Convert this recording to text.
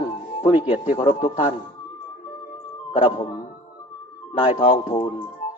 ผู้มีเกียรติที่เคารพทุกท่าน กระผม นายทองพูน